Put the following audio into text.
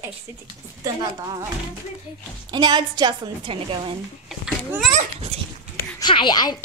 Dun, dun, dun. And now it's Jocelyn's turn to go in. Hi, I'm